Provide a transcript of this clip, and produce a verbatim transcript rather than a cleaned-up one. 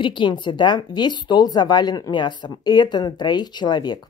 Прикиньте, да, весь стол завален мясом. И это на троих человек.